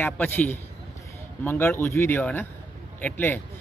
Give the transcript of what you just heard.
પછી મંગળ ઉજવી દેવાના, એટલે.